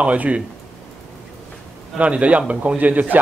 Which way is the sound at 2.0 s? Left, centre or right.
Right.